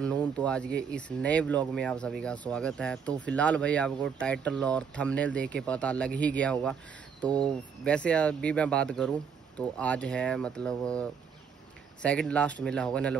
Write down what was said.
नून। तो आज के इस नए ब्लॉग में आप सभी का स्वागत है। तो फिलहाल भाई आपको टाइटल और थंबनेल देख के पता लग ही गया होगा। तो वैसे अभी मैं बात करूं तो आज है मतलब सेकंड लास्ट मेला होगा।